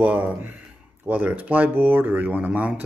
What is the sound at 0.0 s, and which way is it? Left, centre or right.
Speech, right.